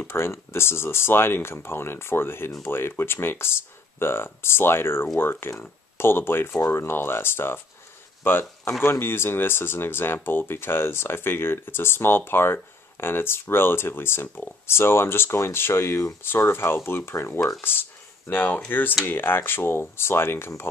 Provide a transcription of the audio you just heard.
Blueprint. This is the sliding component for the hidden blade, which makes the slider work and pull the blade forward and all that stuff. But I'm going to be using this as an example because I figured it's a small part and it's relatively simple. So I'm just going to show you sort of how a blueprint works. Now here's the actual sliding component.